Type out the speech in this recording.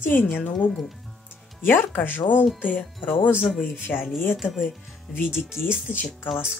Растения на лугу. Ярко-желтые, розовые, фиолетовые, в виде кисточек, колосков.